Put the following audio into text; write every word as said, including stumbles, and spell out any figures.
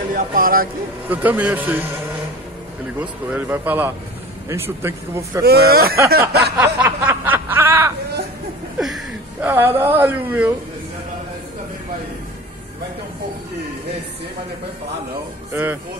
Ele ia parar aqui. Eu também achei. Ele gostou, ele vai falar: enche o tanque que eu vou ficar com ela. Caralho, meu. Você também vai, vai ter um pouco de receio, mas depois falar, ah, não. É.